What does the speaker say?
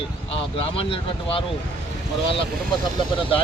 ఆ గ్రామానికి చెందినటువంటి వారు మరి వాళ్ళ కుటుంబ సభ్యులపైన దాడి.